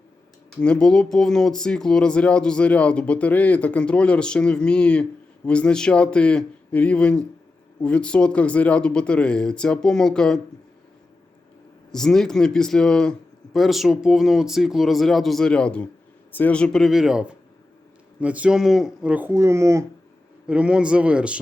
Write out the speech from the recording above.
Не було повного циклу розряду заряду батареї, та контролер ще не вміє визначати рівень у відсотках заряду батареї. Ця помилка зникне після першого повного циклу розряду заряду. Це я вже перевіряв. На цьому, рахуємо, ремонт завершено.